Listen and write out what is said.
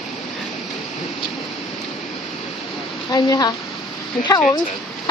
哎，你好，你看我们。